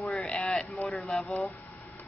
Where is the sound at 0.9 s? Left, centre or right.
Centre.